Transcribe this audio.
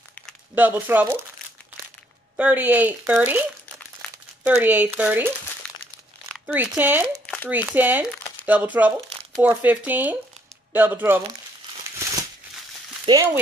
Double trouble. 3830, 3830, 310, 310, double trouble. 415, double trouble. Then we